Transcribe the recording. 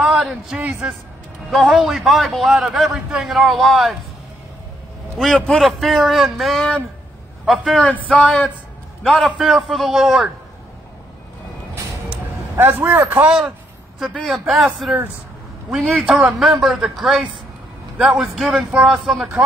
God and Jesus, the Holy Bible, out of everything in our lives. We have put a fear in man, a fear in science, not a fear for the Lord. As we are called to be ambassadors, we need to remember the grace that was given for us on the cross.